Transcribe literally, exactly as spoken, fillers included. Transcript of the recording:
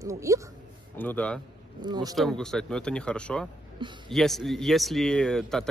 Ну, их? Ну да. Ну, что я могу сказать? Ну, это нехорошо. Если, если та-